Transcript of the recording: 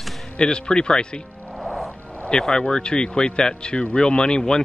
It is pretty pricey. If I were to equate that to real money, one